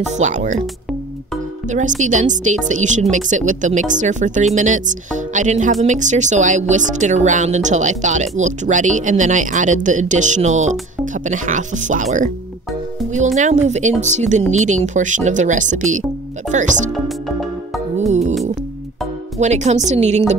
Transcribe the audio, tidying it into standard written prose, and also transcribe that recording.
Flour. The recipe then states that you should mix it with the mixer for 3 minutes. I didn't have a mixer, so I whisked it around until I thought it looked ready, and then I added the additional cup and a half of flour. We will now move into the kneading portion of the recipe, but first, ooh. When it comes to kneading the